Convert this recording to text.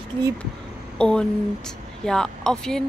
Lieb. Und ja, auf jeden